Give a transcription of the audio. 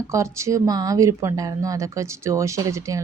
കുറച്ച് മാവിരിപ്പുണ്ടായിരുന്നു, അതൊക്കെ വെച്ച് ദോശയൊക്കെ ചുട്ട് ഞങ്ങൾ.